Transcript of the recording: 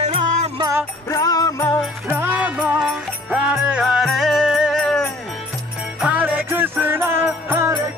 Rama, Rama, Rama, Hare Hare, Hare Krishna, Hare.